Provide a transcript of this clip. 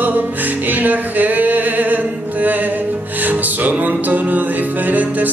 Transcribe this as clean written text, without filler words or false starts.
Y la gente asoma un tono diferente.